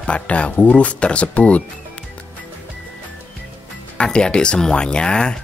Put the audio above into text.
pada huruf tersebut. Adik-adik semuanya,